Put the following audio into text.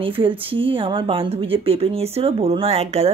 নিয়ে ফেলছি। আমার বান্ধবী যে পেঁপে নিয়ে এসেছিলো, বলো না, এক গাদা।